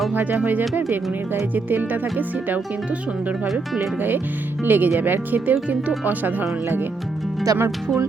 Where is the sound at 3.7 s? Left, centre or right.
Right.